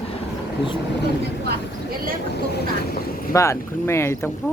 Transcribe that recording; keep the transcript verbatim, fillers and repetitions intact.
บ้านคุณแม่อยู่ตรงพู